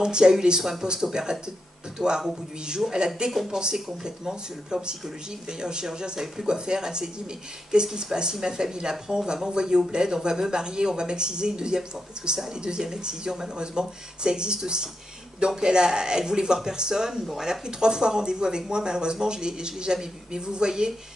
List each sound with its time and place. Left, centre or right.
0.0 s speech: centre
3.3 s speech: centre
4.0 s speech: centre